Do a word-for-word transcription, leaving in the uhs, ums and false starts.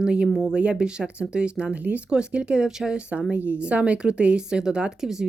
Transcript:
Мови. Я більше акцентуюсь на англійську, оскільки вивчаю саме її. Самий крутий із цих додатків, звісно,